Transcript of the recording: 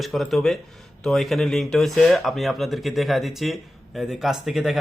করাতে হবে। তো এখানে লিঙ্কটা হয়েছে, আমি আপনাদেরকে দেখা দিচ্ছি, কাছ থেকে দেখা।